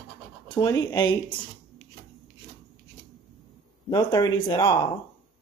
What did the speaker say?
28, no 30s at all.